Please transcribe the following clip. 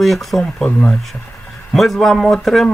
Іксом позначимо. Ми з вами отримали.